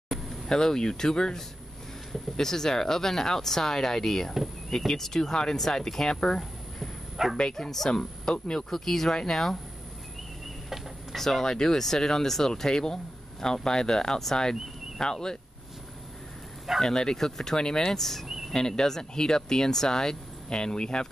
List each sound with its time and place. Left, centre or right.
0.1 s a sound: centre
0.5 s speech: left
7.2 s speech: centre
7.5 s speech: centre
11.1 s speech: centre
11.4 s speech: left
16.8 s speech: centre
17.6 s speech: left
17.8 s speech: centre; by 21.1 s left